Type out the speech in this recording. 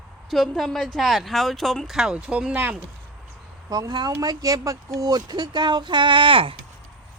ชมธรรมชาติเฮาชมเขาชมน้ำ ของเฮามาเก็บบักกูดคือเก่าค่ะ